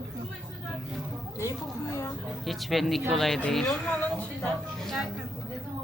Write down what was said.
Neyi kokuyor ya? Hiç benlik olay değil. Kimyon var lan içinde.